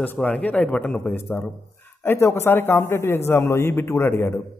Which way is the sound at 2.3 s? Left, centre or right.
Left.